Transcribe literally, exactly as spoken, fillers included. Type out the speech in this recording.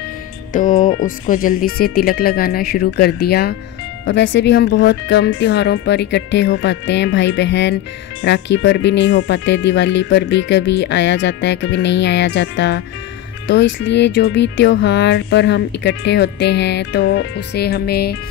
तो उसको जल्दी से तिलक लगाना शुरू कर दिया। और वैसे भी हम बहुत कम त्योहारों पर इकट्ठे हो पाते हैं, भाई बहन राखी पर भी नहीं हो पाते, दिवाली पर भी कभी आया जाता है कभी नहीं आया जाता। तो इसलिए जो भी त्योहार पर हम इकट्ठे होते हैं तो उसे हमें।